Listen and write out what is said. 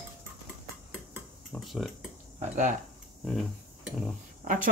That's it. Like that. Yeah. Yeah. I try.